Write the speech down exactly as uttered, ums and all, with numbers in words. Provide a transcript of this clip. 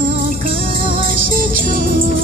आकाश।